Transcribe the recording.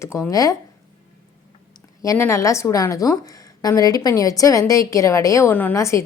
சேர்த்துக்கோங்க. எண்ணெய் நல்லா சூடானதும் நம்ம ரெடி பண்ணி வச்ச வெந்தயக்கீரை வடையை ஒன்று ஒன்றா சேர்த்து.